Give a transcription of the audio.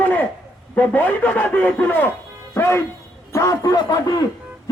যে বৈধতা দিয়েছিল সেই জাতীয় পার্টি।